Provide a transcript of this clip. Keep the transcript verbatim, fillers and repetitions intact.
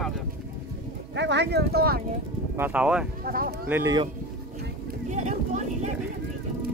Cái của anh to nhỉ? Ba sáu rồi. Lên liều.